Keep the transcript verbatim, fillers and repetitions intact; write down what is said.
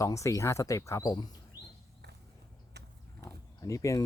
สอง สี่ ห้า step ครับผม อันนี้เป็น